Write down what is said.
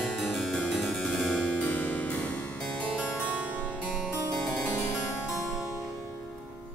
(no speech)